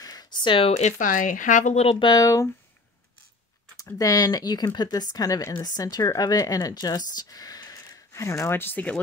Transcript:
So if I have a little bow, then you can put this kind of in the center of it, and it just, I don't know, I just think it looks